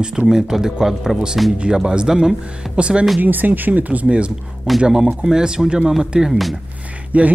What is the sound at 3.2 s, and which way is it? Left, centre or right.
Speech, right.